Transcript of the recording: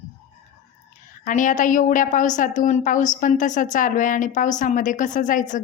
आणि आता एवढ्या पावसातून, पाऊस पण तसा चालू आहे आणि पावसामध्ये कसं जायचं?